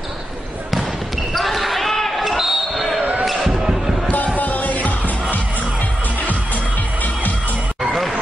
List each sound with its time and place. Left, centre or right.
1.3 s basketball bounce: centre
3.0 s basketball bounce: right
3.3 s basketball bounce: centre
4.4 s music: left
6.2 s music: left